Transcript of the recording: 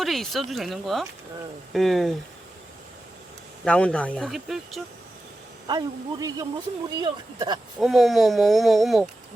물이 있어도 되는 거야? 응. 나온다, 야. 고기 뿔쭉? 아이고 물이 이게 무슨 물이여 근데. 어머, 어머, 어머, 어머, 어머.